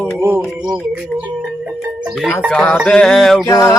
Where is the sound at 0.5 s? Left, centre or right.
Centre.